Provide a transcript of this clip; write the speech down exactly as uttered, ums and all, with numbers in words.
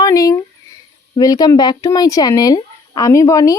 Morning, welcome back to my channel. আমি বনি।